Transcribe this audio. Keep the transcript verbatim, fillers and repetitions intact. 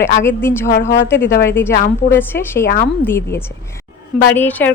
আগের দিন ঝড় হওয়াতে দিদা বাড়িতে যে আম পড়েছে সেই আম দিয়ে দিয়েছে। বাড়ি এসে আর।